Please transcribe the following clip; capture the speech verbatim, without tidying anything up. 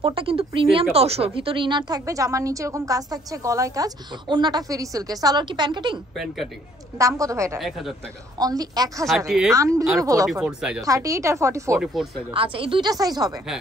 কাপড়টা কিন্তু প্রিমিয়াম তসর, ভিতরে ইনার থাকবে, জামার নিচে এরকম কাজ থাকছে, গলায় কাজ, ওড়নাটা ফেরি সিল্কের। সালোয়ার কি pan cutting? Pan cutting. দাম কত ভাই এটা? এক হাজার টাকা। অনলি এক হাজার। Unbelievable offer. Thirty eight আর forty four. Forty four size. আচ্ছা, এই দুইটা সাইজ হবে। হ্যাঁ।